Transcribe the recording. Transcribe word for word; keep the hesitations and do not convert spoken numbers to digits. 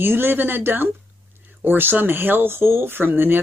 You live in a dump? Or some hellhole from the